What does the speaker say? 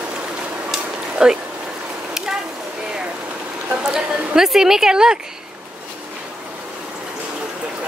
Uy. Lucy, Mika, look.